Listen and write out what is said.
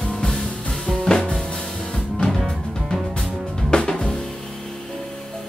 (no speech)